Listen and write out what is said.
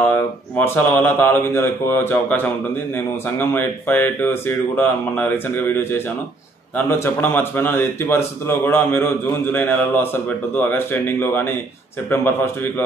వర్షాల వల్ల తాలు గింజలు ఎక్కువ వచ్చే అవకాశం ఉంటుంది. నేను సంగం 858 సీడ్ కూడా మొన్న రీసెంట్గా వీడియో చేశాను, దాంట్లో చెప్పడం మర్చిపోయినా. ఎట్టి పరిస్థితుల్లో కూడా మీరు జూన్ జూలై నెలల్లో అసలు పెట్టొద్దు. ఆగస్ట్ ఎండింగ్లో కానీ సెప్టెంబర్ ఫస్ట్ వీక్లో.